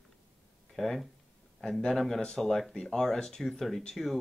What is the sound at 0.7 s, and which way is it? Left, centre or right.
Speech, centre.